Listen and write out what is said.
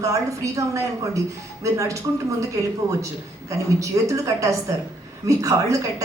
కాళ్ళు ఫ్రీగా ఉన్నాయనుకోండి, మీరు నడుచుకుంటూ ముందుకు వెళ్ళిపోవచ్చు. కానీ మీ చేతులు కట్టేస్తారు, మీ కాళ్ళు.